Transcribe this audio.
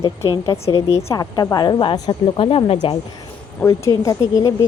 ট্রেনটা ছেড়ে দিয়েছে 8:12 বারাসাত লোকালে আমরা যাই। ওই ট্রেনটাতে গেলে বেশ।